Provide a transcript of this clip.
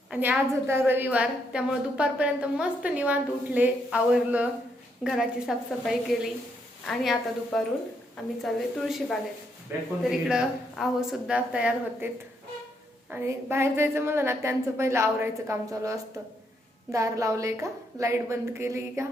आणि आज होता रविवार, त्यामुळे दुपारपर्यंत मस्त निवांत उठले, आवरलं, घराची साफसफाई केली आणि आता दुपारून आम्ही चाललोय तुळशीबागेत. तर इकडं आहो सुद्धा तयार होतेत आणि बाहेर जायचं म्हणलं ना, त्यांचं पहिलं आवरायचं काम चालू असतं. दार लावले का, लाईट बंद केली का.